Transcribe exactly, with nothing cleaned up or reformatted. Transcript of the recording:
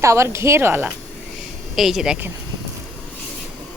আবার ঘেরওয়ালা। এই যে দেখেন।